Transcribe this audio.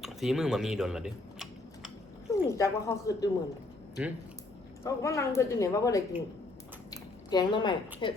ฝีมือมามีโดนละเด้ รู้จักว่าเขาคืออยู่มื้อน่ะ หืม เขาก็มานั่งคิดอยู่นี่ว่าบ่ได้กินแกงหน่อไม้เฮ็ด